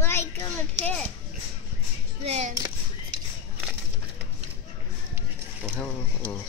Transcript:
What I gonna pick then? Well, hello.